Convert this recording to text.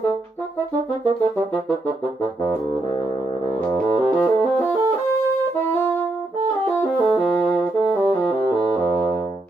(no speech)